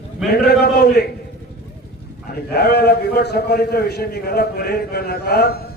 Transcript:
मेंढर का बाहुले. आणि ज्या वेळेला बिबट सफारीचा विषय निघाला पर्यटनाचा.